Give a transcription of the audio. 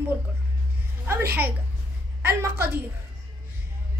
برجر. أول حاجة المقادير.